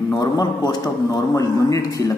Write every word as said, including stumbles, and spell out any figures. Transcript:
Normal cost of normal યુનિટથી.